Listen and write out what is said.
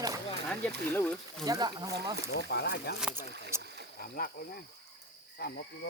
อันเย็บตีแล้วเหรอ ยับละน้องผม โดป่าล่าจัง ตามลักเลยนะ3 กิโล